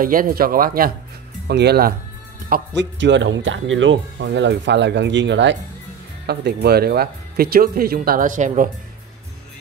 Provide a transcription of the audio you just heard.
Z cho các bác nha. Có nghĩa là ốc vít chưa động chạm gì luôn, có nghĩa là phải là gần zin rồi đấy. Rất tuyệt vời đấy các bác. Phía trước thì chúng ta đã xem rồi.